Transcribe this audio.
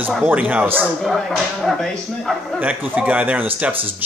Boarding house. So go back down in the basement. That goofy guy there on the steps is